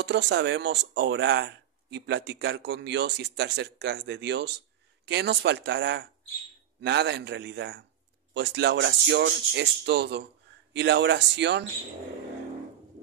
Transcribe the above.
Nosotros sabemos orar y platicar con Dios y estar cerca de Dios, ¿qué nos faltará? Nada en realidad, pues la oración es todo, y la oración.